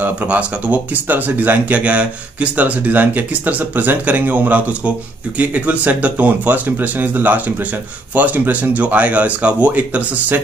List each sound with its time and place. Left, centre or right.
0.0 s speech: centre